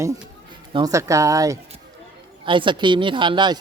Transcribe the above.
น้องสกาย ไอศครีมนี่ทานได้